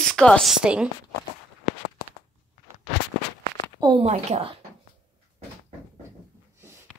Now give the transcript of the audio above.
Disgusting. Oh my god.